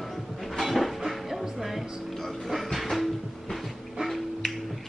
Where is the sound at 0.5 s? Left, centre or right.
Centre.